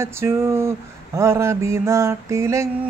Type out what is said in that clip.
അറബി നാട്ടിലെങ്ങും.